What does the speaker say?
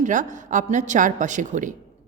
আপনার চারপাশে ঘোরে।